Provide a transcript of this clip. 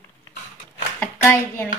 அக்கா, இது எனக்கு.